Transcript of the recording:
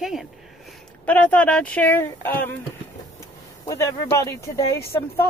Can. But I thought I'd share with everybody today some thoughts.